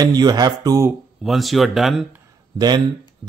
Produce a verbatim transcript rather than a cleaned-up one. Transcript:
You have to, once you are done, then